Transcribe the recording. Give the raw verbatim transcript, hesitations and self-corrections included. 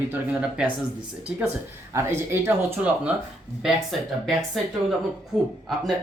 ভিতরে কিন্তু একটা প্যাসেজ দিছে, ঠিক আছে? আর এই যে এইটা হচ্ছিল আপনার ব্যাক সাইডটা। ব্যাক সাইডটা কিন্তু আপনার খুব আপনার।